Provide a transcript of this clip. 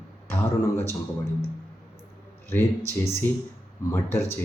దారుణంగా చంపబడింది. రేప్ చేసి మర్డర్.